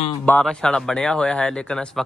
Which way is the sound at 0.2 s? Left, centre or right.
Centre.